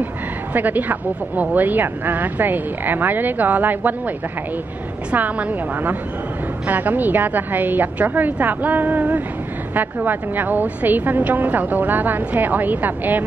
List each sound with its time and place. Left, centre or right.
0.5 s speech: right
5.1 s speech: right